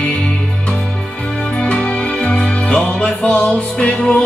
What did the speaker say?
Though my faults may grow.